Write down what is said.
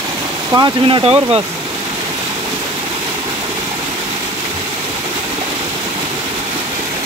5 minute और बस।